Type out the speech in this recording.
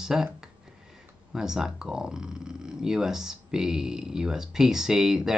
Sec. Where's that gone? USB, USPC. There